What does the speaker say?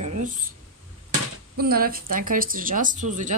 Bunları hafiften karıştıracağız, tuzlayacağız.